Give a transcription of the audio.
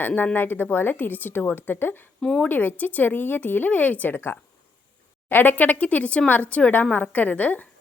നന്നായിട്ട് ഇതുപോലെ തിരിച്ചിട്ട് കൊടുത്തിട്ട് മൂടി വെച്ച് ചെറിയ തീയിൽ വേവിച്ചെടുക്കാം. ഇടയ്ക്കിടയ്ക്ക് തിരിച്ച് മറിച്ചു വിടാൻ മറക്കരുത്.